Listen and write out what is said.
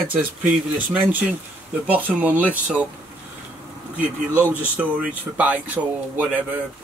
As previously mentioned, the bottom one lifts up, give you loads of storage for bikes or whatever.